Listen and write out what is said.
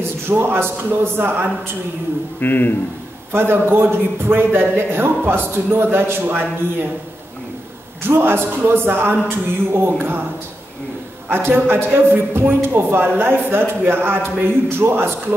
Draw us closer unto you. Father God, we pray that help us to know that you are near. Draw us closer unto you, O God. At every point of our life that we are at, may you draw us closer.